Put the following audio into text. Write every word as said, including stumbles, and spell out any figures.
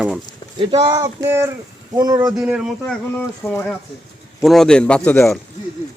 কেমন? এটা আপনার পনেরো দিনের মতো এখনো সময় আছে। পনেরো দিন বাচ্চা দেওয়ার। জি জি।